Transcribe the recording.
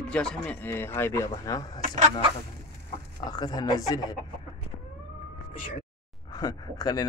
الدجاج هم هاي بيضة هنا، هسه ناخذها ننزلها. خلينا.